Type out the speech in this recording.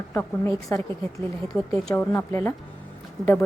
टाकून मी एकसारखे घेतलेले आहेत व त्याच्यावरून आपल्याला डबल.